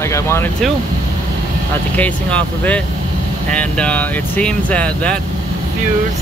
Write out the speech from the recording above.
Like I wanted to. Got the casing off of it, and it seems that that fuse.